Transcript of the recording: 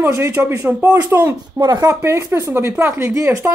Može ići običnom poštom, mora HP Expressom da bi pratili gdje je šta.